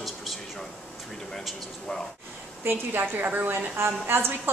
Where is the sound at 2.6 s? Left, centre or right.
Right.